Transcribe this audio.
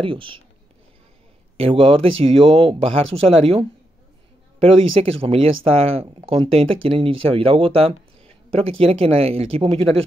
El jugador decidió bajar su salario, pero dice que su familia está contenta, quieren irse a vivir a Bogotá, pero que quieren que el equipo Millonarios.